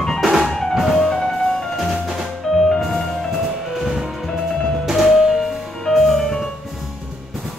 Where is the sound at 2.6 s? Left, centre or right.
Centre.